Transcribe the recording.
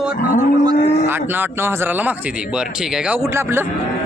8-9, 8-9 हजाराला मागते ती. बरं, ठीक आहे. गाव कुठलं आपलं?